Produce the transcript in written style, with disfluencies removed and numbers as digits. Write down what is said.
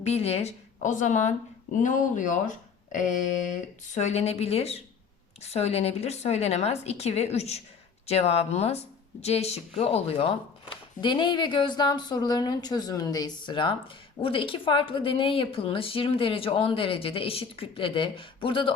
O zaman ne oluyor? Söylenebilir, söylenebilir, söylenemez. 2 ve 3 cevabımız C şıkkı oluyor. Deney ve gözlem sorularının çözümündeyiz sıra. Burada iki farklı deney yapılmış. 20 derece 10 derecede eşit kütlede. Burada da